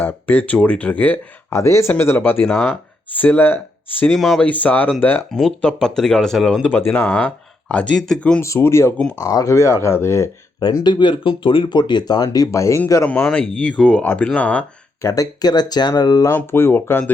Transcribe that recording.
பேச்சு ஓடிட்டுருக்கு. அதே சமயத்தில் பார்த்தீங்கன்னா சில சினிமாவை சார்ந்த மூத்த பத்திரிகையாளர் சிலர் வந்து பார்த்திங்கன்னா அஜித்துக்கும் சூர்யாவுக்கும் ஆகவே ஆகாது, ரெண்டு பேருக்கும் தொழில் போட்டியை தாண்டி பயங்கரமான ஈகோ அப்படின்னா கிடைக்கிற சேனல்லாம் போய் உக்காந்து.